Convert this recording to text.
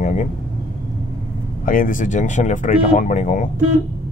Again this junction, left right horn பண்ணிக்கோங்க.